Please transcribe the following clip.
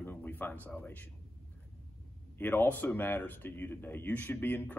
Whom we find salvation. It also matters to you today. You should be encouraged.